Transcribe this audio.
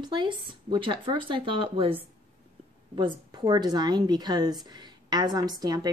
Place, which at first I thought was poor design because as I'm stamping